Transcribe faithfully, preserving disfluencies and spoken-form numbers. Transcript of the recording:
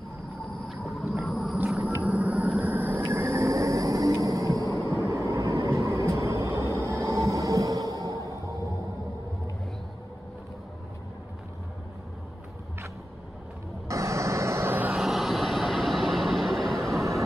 (no speech)